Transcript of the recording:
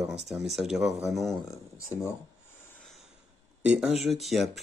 Hein. C'était un message d'erreur vraiment, c'est mort. Et un jeu qui a